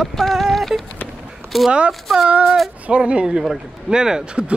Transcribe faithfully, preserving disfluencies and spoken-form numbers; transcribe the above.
Лапај! Лапај! Стварно не му ги враќам. Не, не,